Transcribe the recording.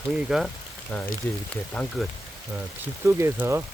송이가 이제 이렇게 방끝 빗속에서.